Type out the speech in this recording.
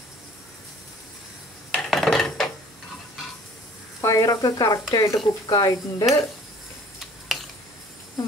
പയറൊക്കെ കറക്റ്റായിട്ട് കുക്കായിട്ടുണ്ട്.